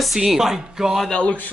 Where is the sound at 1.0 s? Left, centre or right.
Left.